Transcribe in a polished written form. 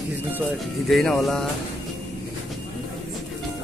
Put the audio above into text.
खिच्नु दिँदैन होला।